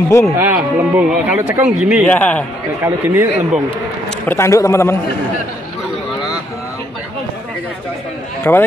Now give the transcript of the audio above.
Lembung. Ah, lembung. Kalau cekung gini. Ya. Kalau gini lembung. Bertanduk teman-teman. Berapa?